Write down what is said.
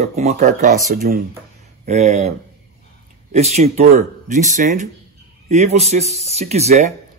Com uma carcaça de um extintor de incêndio e você, se quiser,